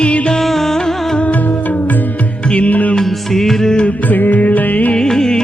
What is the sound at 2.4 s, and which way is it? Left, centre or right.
Music, left.